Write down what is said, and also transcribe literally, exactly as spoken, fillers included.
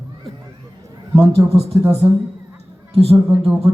মঞ্চে উপস্থিত আছেন কিশোরগঞ্জ উপ।